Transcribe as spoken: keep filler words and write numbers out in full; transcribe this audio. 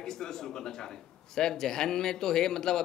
किस तरह शुरू करना चाह रहे हैं? सर जहन में तो है, मतलब।